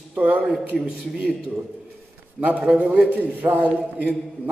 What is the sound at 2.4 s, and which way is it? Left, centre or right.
A man's voice, right.